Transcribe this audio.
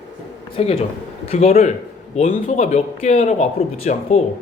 세 개죠. 그거를 원소가 몇 개라고 앞으로 묻지 않고.